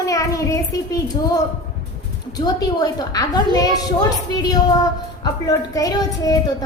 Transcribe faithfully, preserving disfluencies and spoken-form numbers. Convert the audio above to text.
અને આની રેસીપી જો જોતી હોય તો આગળ મેં shorts video upload કર્યો છે, તો.